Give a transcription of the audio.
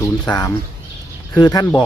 03 คือท่านบอก